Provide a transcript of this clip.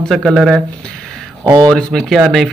सा कलर है और इसमें क्या नए।